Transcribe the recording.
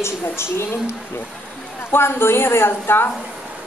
Vaccini, quando in realtà